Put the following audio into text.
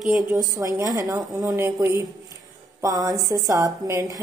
ये जो सेवइयाँ हैं ना, उन्होंने कोई 5 से 7 मिनट।